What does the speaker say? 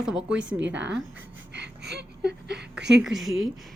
먹고 있습니다. 그림 그리기.